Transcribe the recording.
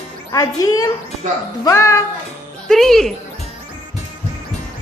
1, 2, 3.